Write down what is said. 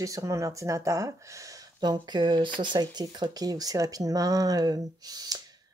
Sur mon ordinateur. Donc, ça a été croqué aussi rapidement.